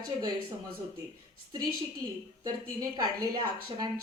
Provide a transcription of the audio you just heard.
गैरसमज होते. स्त्री शिकली तर तिने काढलेल्या अक्षरांची.